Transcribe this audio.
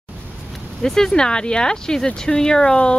This is Nadia. She's a 2-year-old.